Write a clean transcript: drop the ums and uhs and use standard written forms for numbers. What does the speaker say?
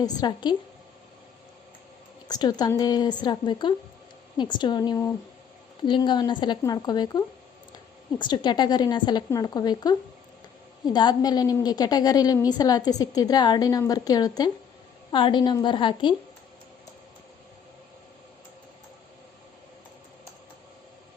ಹೆಸ್ರು ಹಾಕಿ. ನೆಕ್ಸ್ಟು ತಂದೆ ಹೆಸ್ರು ಹಾಕಬೇಕು. ನೆಕ್ಸ್ಟು ನೀವು ಲಿಂಗವನ್ನು ಸೆಲೆಕ್ಟ್ ಮಾಡ್ಕೋಬೇಕು. ನೆಕ್ಸ್ಟು ಕ್ಯಾಟಗರಿನ ಸೆಲೆಕ್ಟ್ ಮಾಡ್ಕೋಬೇಕು. ಇದಾದಮೇಲೆ ನಿಮಗೆ ಕ್ಯಾಟಗರಿಲಿ ಮೀಸಲಾತಿ ಸಿಗ್ತಿದ್ರೆ RD number ಕೇಳುತ್ತೆ, RD number ಹಾಕಿ.